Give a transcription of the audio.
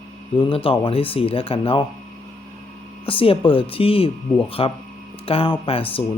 ลุ้นกันต่อวันที่ 4 แล้วกันเนาะ รัสเซียเปิดที่บวกครับ 980